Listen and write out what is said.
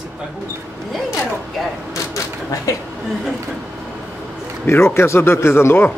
Vi är inga rockar. Nej. Vi rockar så duktigt ändå.